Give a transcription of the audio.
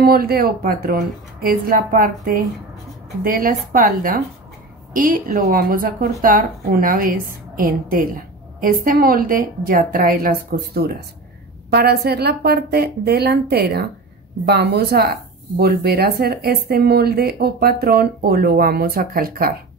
Molde o patrón es la parte de la espalda y lo vamos a cortar una vez en tela. Este molde ya trae las costuras. Para hacer la parte delantera vamos a volver a hacer este molde o patrón o lo vamos a calcar.